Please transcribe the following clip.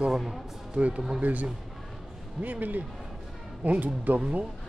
Сторону, то это магазин мебели. Он тут давно.